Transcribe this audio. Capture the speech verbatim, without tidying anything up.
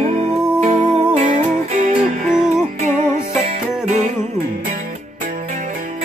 叫ぶ。